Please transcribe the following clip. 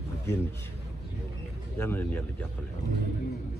Pour génn ci. Yal na leen Yàlla jàppale.